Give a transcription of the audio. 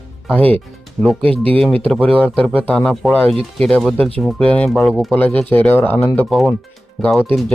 आहे. लोकेश दिवे मित्रपरिवारतर्फे तान्हा पोळा आयोजित केल्याबद्दल चिमुकल्याने बाळगोपालाच्या चेहऱ्यावर आनंद पाहून गावातील.